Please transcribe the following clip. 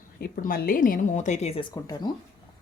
ఇప్పుడు మళ్ళీ నేను మూత అయితే వేసేసుకుంటాను.